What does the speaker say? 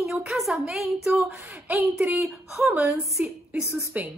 O casamento entre romance e suspense.